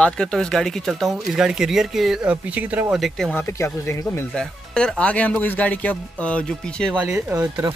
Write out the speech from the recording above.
बात करता हूँ इस गाड़ी की, चलता हूँ इस गाड़ी के रियर के पीछे की तरफ और देखते हैं वहाँ पे क्या कुछ देखने को मिलता है। अगर आ गए हम लोग इस गाड़ी के अब जो पीछे वाले तरफ।